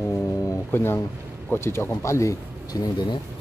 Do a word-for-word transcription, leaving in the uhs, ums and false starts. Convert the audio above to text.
오, 그냥 꽃이 조금 빨리 진행되네.